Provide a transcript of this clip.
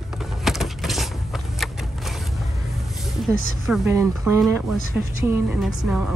This Forbidden Planet was $15 and it's now